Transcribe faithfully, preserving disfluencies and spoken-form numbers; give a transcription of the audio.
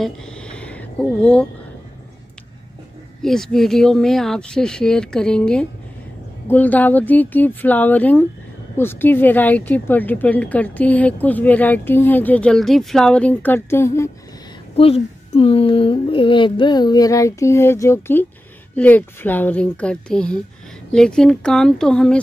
वो इस वीडियो में आपसे शेयर करेंगे। गुलदावदी की फ्लावरिंग उसकी वैरायटी पर डिपेंड करती है। कुछ वैरायटी हैं जो जल्दी फ्लावरिंग करते हैं, कुछ वैरायटी है जो कि लेट फ्लावरिंग करते हैं, लेकिन काम तो हमें।